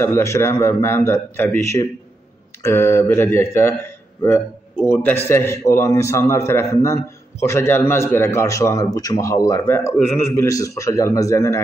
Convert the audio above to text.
Əsəbləşirəm və mənim də təbii ki, belə deyək də, o dəstək olan insanlar tərəfindən xoşagəlməz belə qarşılanır bu kimi hallar və özünüz bilirsiniz xoşagəlməz deyəndə nə.